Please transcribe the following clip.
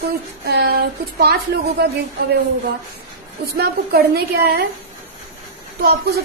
कुछ 5 लोगों का गिव अवे होगा। उसमें आपको करने क्या है, तो आपको।